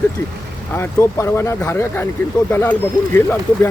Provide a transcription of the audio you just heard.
तो परवाना धारक आणखीन तो दलाल बघून घेईल आणि तो.